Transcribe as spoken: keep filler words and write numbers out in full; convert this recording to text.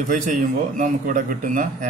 ചെയ്യുമ്പോൾ നമുക്കിവിടെ കിട്ടുന്ന.